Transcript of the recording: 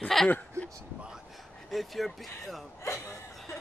If you're.